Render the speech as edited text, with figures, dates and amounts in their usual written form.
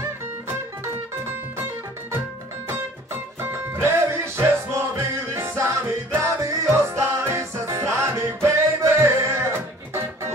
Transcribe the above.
Previše smo bili sami da bi ostali sa strani, baby.